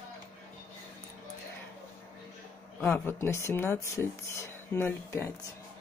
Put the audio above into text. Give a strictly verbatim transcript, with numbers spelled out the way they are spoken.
А, вот на семнадцать ноль пять.